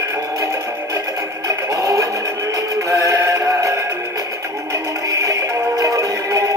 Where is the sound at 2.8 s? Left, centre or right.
Right.